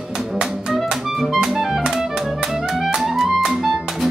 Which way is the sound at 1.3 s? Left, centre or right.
Centre.